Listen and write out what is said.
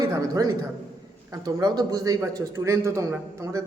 নিতে হবে, ধরে নিতে হবে, কারণ তোমরাও তো বুঝতেই পারছো, স্টুডেন্ট তো তোমরা, তোমাদের।